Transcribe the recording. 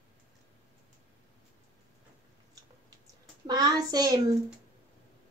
Maasim.